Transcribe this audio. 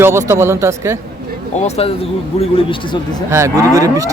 কি অবস্থা বলেন তো আজকে? অবস্থা গুড়ি গুড়ি বৃষ্টি চলতেছে। হ্যাঁ, গুড়ি গুড়ি বৃষ্টি।